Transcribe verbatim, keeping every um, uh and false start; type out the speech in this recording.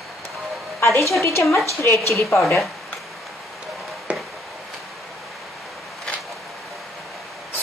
आधे छोटी चम्मच red chilli powder.